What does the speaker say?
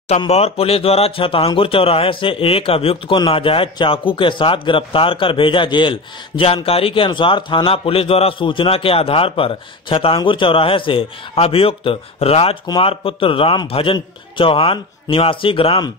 Tambaur police द्वारा छतांगुर चौराहे से एक अभियुक्त को नाजायज चाकू के साथ गिरफ्तार कर भेजा जेल। जानकारी के अनुसार थाना पुलिस द्वारा सूचना के आधार पर छतांगुर चौराहे से अभियुक्त राजकुमार पुत्र राम भजन चौहान निवासी ग्राम